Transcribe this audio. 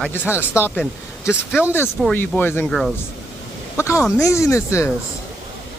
I just had to stop and just film this for you boys and girls. Look how amazing this is.